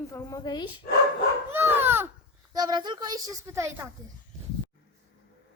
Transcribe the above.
Mogę iść? No! Dobra, tylko idź się spytaj taty.